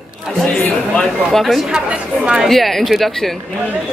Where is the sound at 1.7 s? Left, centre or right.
Centre.